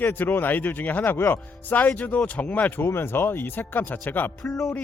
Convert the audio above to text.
들어온 아이들 중에 하나고요. 사이즈도 정말 좋으면서 이 색감 자체가 플로리.